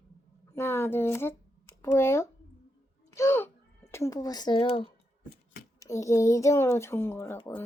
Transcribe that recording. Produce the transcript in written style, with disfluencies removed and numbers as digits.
하나, 둘, 셋. 뭐예요? 좀 뽑았어요. 이게 2등으로 좋은 거라고요.